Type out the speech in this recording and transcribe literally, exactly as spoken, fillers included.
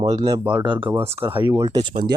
ಮೊದಲನೇ border Gavaskar high voltage ಪಂದ್ಯ.